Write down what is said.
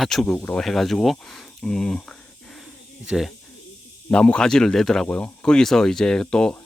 가축으로 해가지고 이제 나무 가지를 내더라고요. 거기서 이제 또